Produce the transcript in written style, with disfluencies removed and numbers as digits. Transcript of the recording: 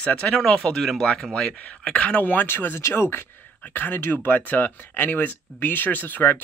Sets. I don't know if I'll do it in black and white. I kind of want to as a joke. I kind of do, but anyways, be sure to subscribe.